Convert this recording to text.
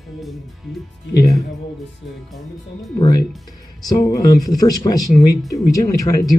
Cold and heat, even if you have all these garments on it? Right. So for the first question, we generally try to do